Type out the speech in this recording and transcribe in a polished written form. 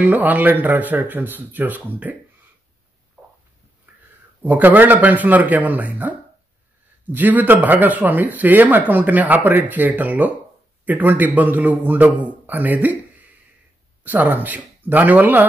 Online transactions చేసుకుంటే ఒకవేళ పెన్షనర్కి ఏమన్నా అయినా జీవిత భాగస్వామి సేమ్ అకౌంట్ని ఆపరేట్ చేయటంలో ఎటువంటి ఇబ్బందులు ఉండవు అనేది సారాంశం. దానివల్ల